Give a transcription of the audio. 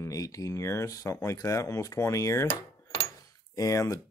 18 years, something like that, almost 20 years. And the